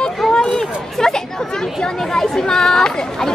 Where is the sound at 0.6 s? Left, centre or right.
Centre.